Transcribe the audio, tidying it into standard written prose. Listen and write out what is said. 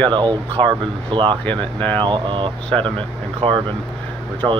Got an old carbon block in it now, sediment and carbon, which I'll